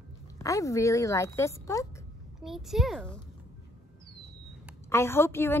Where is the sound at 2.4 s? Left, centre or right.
Centre.